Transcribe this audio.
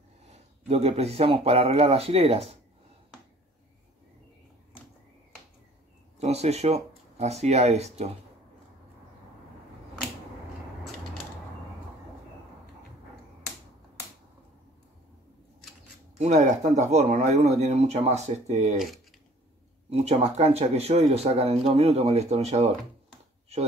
Lo que precisamos para arreglar las hileras. Entonces yo hacía esto. Una de las tantas formas, ¿no? Hay uno que tiene mucha más cancha que yo y lo sacan en 2 minutos con el destornillador. Yo